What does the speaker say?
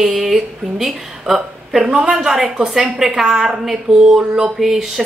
E quindi per non mangiare, ecco, sempre carne, pollo, pesce,